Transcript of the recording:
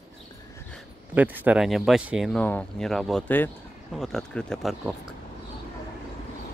В этой стороне бассейн, но не работает. Вот открытая парковка.